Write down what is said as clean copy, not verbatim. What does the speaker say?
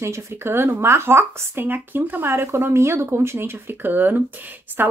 Africano, Marrocos tem a quinta maior economia do continente africano, está